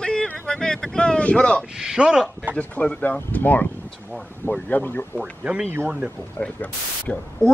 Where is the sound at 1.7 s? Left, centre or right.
Centre.